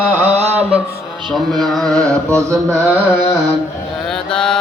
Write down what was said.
শমে বজমে।